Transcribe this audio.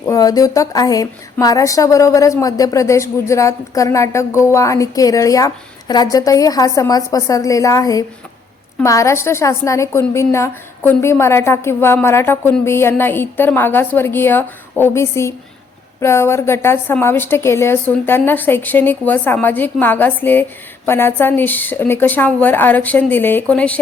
द्योतक आहे. महाराष्ट्राबरोबरच मध्य प्रदेश, गुजरात, कर्नाटक, गोवा आणि केरळ या राज्यातही हा समाज पसरलेला आहे. महाराष्ट्र शासनाने कुणबींना कुणबी मराठा किंवा मराठा कुणबी यांना इतर मागासवर्गीय OBC प्रवर्गटात समाविष्ट केले असून त्यांना शैक्षणिक व सामाजिक मागासलेपणाचा निकषांवर आरक्षण दिले. 1900.